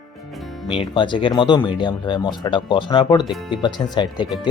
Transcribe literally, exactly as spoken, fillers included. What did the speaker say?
Minute পাঁচেকের মতো medium ফ্লেমে মশলাটা কষানোর পর দেখতেই পাচ্ছেন সাইড থেকে।